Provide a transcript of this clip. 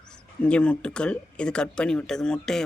இங்கே முட்டுக்கள், இது கட் பண்ணி விட்டது. முட்டையை.